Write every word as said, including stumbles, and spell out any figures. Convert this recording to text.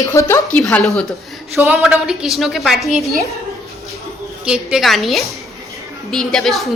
হতো কি ভালো হতো। সোমা মোটামুটি কৃষ্ণকে পাঠিয়ে দিয়ে কেক টেক আনিয়ে দিনটা বেশ।